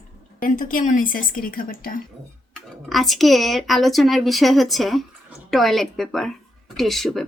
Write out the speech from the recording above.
তো কেমন হয়েছে আজকের এই খাবারটা? আজকের আলোচনার বিষয় হচ্ছে toilet paper, tissue paper.